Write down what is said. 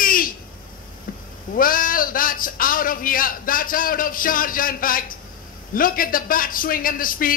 Well, that's out of here. That's out of Sharjah, in fact. Look at the bat swing and the speed.